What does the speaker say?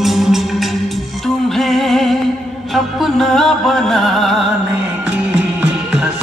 तुम्हें अपना बनाने की।